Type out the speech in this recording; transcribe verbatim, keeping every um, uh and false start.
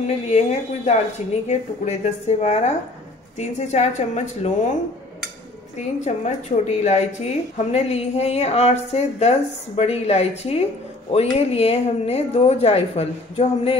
हमने लिए हैं कुछ दालचीनी के टुकड़े दस से बारह, तीन से चार चम्मच लौंग, तीन चम्मच छोटी इलायची। हमने ली है ये आठ से दस बड़ी इलायची और ये लिए हमने दो जायफल जो हमने।